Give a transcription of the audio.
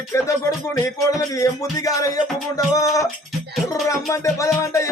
పెద్ద కొడుకు నీ కోడలకు ఏం బుద్ధి గారం చెప్పుకుంటావో? రమ్మంటే పదమంటే.